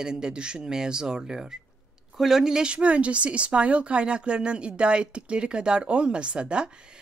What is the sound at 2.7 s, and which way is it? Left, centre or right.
A woman's voice, right.